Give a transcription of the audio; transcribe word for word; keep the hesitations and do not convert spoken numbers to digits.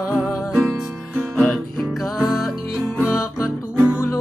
Adhikaing makatulong.